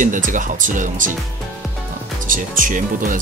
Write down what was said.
的这个好吃的东西啊，这些全部都在。